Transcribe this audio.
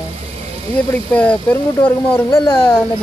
இது எப்படி இப்போ பெருங்கூட்டு வர்க்கமாக வருங்களா இல்லை அந்த?